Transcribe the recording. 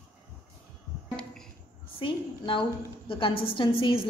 See, now the consistency is